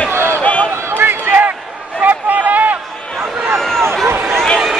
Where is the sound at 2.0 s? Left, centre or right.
Right.